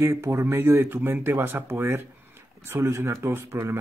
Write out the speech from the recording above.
Que por medio de tu mente vas a poder solucionar todos los problemas.